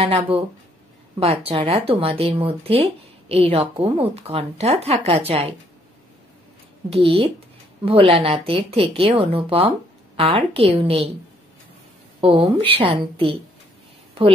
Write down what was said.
জানাবো। বাচ্চারা, তোমাদের মধ্যে এই রকম উৎকণ্ঠা থাকা চাই। গীত, ভোলানাথের থেকে অনুপম আর কেউ নেই। ওম শান্তি।